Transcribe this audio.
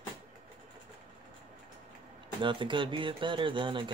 Nothing could be better than a